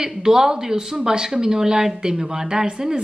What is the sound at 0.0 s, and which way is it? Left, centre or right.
A woman's voice, centre.